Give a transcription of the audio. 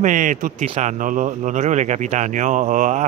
Come tutti sanno, l'onorevole Capitanio ha